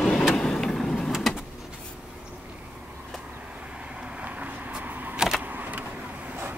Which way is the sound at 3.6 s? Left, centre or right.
Centre.